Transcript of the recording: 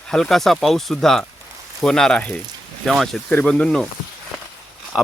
हलकासा पाऊससुद्धा होणार आहे. तेव्हा शेतकरी बंधूंनो.